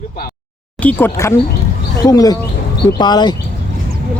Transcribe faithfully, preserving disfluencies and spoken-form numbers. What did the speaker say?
กี้กดคันพุ่งเลย คือปลาอะไร